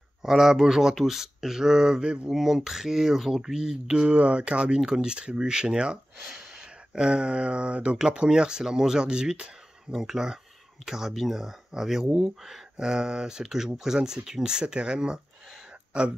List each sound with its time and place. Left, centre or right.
0.2 s speech: centre
2.3 s speech: centre
12.1 s speech: centre
12.7 s speech: centre